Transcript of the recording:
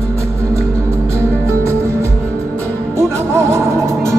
Un amor.